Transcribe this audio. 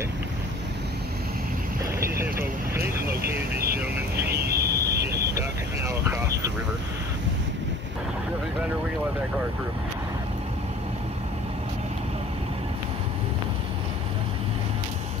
Just info, they've located this gentleman. He's just stuck now across the river. Deputy Fender, we can let that car through.